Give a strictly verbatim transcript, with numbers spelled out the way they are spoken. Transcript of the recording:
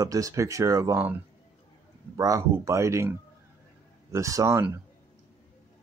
Up this picture of um Rahu biting the sun.